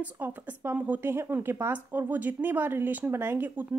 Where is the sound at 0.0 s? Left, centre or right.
Right.